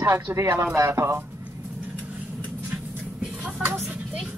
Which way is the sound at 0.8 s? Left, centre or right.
Right.